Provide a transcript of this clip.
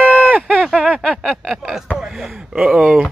Uh-oh.